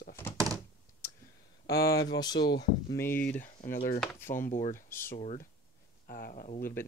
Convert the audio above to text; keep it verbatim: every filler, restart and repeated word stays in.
Stuff. Uh, I've also made another foam board sword, uh, a little bit.